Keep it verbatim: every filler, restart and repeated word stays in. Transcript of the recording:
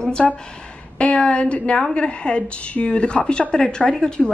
And stuff. And now I'm gonna head to the coffee shop that I tried to go to.